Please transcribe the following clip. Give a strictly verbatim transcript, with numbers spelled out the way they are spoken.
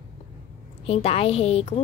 Hiện tại thì cũng.